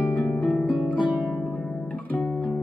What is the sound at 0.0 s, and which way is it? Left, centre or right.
Music, left.